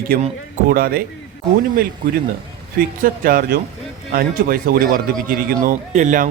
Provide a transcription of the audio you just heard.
കൂടാതെ കൂനുമേൽ കുരുന്ന് ഫിക്സഡ് ചാർജും 5 പൈസ കൂടി വർദ്ധിപ്പിച്ചിരിക്കുന്നു. എല്ലാം.